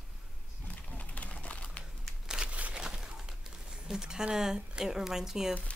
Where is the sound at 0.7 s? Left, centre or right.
Left.